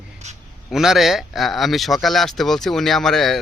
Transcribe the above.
উনারে আমি সকালে আসতে বলছি, উনি আমার।